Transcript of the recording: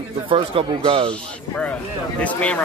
The first couple guys. Bruh, this man.